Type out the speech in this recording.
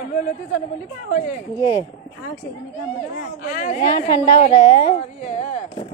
ये यहाँ ठंडा हो रहा है।